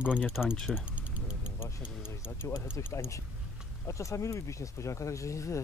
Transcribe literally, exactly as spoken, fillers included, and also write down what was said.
Go nie tańczy. Nie wiem właśnie, żeby coś zaciął, ale coś tańczy. A czasami lubi być niespodzianka, także nie.